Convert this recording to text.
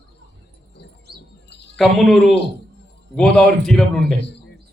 కమ్మునూరు గోదావరి తీరంలో ఉండే.